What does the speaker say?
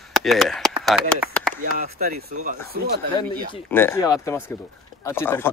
いやいや、はい。いやー、二人すごかったね。息上がってますけど、あっち行ったり。